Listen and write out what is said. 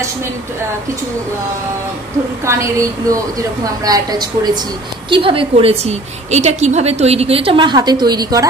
Attachment কিছু, ধরুন কানের এইগুলো যেরকম আমরা অ্যাটাচ করেছি, কিভাবে করেছি, এটা কিভাবে তৈরি করি, এটা আমার হাতে তৈরি করা।